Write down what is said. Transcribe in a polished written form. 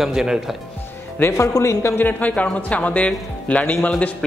Generate হয়। Refer করলে income generate হয় কারণ হচ্ছে আমাদের লার্নিং বাংলাদেশ।